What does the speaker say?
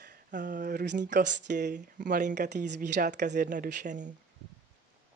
Různý kosti, malinkatý zvířátka zjednodušený.